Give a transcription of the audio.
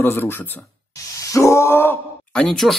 Разрушится. Шо? А ничего.